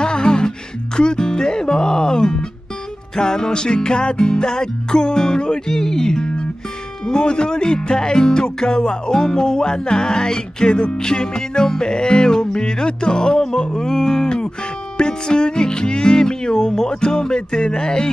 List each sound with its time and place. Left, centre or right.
0.0 s music: left
0.9 s speech: left
13.7 s music: left
15.0 s speech: left